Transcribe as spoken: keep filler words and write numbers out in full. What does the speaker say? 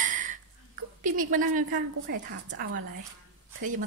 พี่มิกมานั่งข้างๆกุ๊กไก่ถามจะเอาอะไร เธออย่ามา